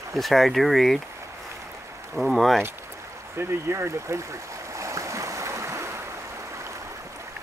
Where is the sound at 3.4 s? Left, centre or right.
Right.